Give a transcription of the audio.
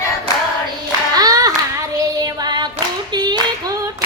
ઘડિયા. આહારે એવા ઘૂંટી.